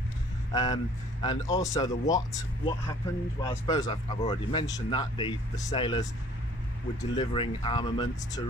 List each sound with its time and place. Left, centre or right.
0.5 s speech: centre